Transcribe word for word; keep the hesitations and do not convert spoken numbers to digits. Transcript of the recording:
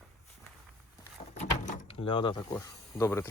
Ляда також добре.